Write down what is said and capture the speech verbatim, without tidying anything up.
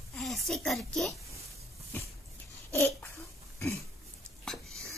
ऐसे करके एक।